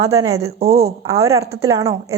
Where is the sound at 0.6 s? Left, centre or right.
Right.